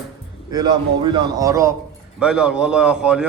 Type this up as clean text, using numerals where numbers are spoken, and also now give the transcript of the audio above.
Elə maviyle Arap. Beyler vallahi.